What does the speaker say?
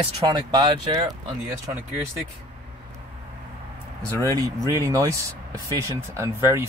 S-Tronic badge there on the S-Tronic gear stick. It's a really, really nice, efficient and very